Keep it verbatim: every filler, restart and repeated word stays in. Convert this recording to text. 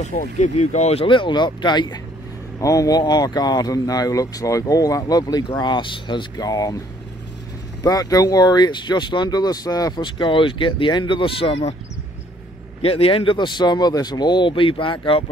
Just want to give you guys a little update on what our garden now looks like. All that lovely grass has gone. But don't worry, it's just under the surface, guys. Get the end of the summer. Get the end of the summer, this will all be back up.